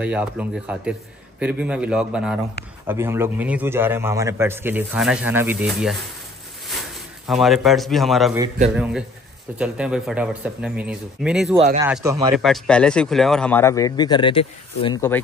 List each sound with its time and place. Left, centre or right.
0.0 s a man's voice: centre
7.2 s speech: centre
11.5 s speech: right
11.8 s a man's voice: centre